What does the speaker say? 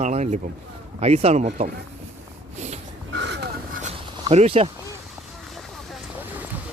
കാണാനില്ല ഇപ്പം, ഐസാണ് മൊത്തം. അരൂഷ.